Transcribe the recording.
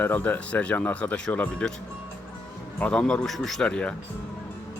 Herhalde Sercan'ın arkadaşı olabilir. Adamlar uçmuşlar ya.